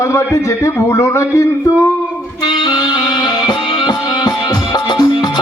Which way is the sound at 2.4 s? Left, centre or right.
Left.